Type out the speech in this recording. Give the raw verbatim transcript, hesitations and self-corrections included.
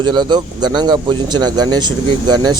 పూజలతో ఘనంగా పూజించిన గణేశుడికి గణేష్.